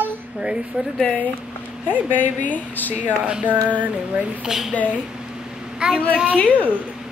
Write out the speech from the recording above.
Ready for the day. Hey, baby. She all done and ready for the day. You look cute.